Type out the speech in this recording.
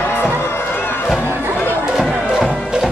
なんて読むんだろう。